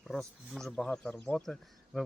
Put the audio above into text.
Просто дуже багато роботи. Ви